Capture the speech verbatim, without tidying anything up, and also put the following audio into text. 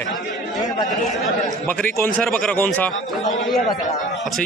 बकरी कौन सा है, बकरा कौन सा? अच्छा।